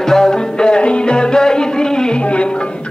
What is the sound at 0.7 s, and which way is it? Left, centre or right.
Music, left.